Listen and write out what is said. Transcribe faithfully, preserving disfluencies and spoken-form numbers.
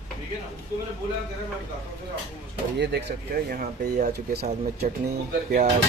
ठीक है ना, उसको मैंने बोला, कह रहा मैं बताता हूँ सर आपको। और ये देख सकते हो यहाँ पे ये आ चुके हैं साथ में चटनी, प्याज।